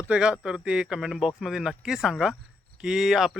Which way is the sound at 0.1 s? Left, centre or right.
Centre.